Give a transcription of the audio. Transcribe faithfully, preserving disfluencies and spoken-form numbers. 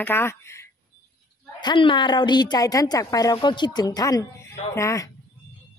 นะคะ ท่านมาเราดีใจท่านจากไปเราก็คิดถึงท่านนะ